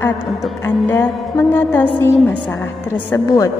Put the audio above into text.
Untuk Anda mengatasi masalah tersebut.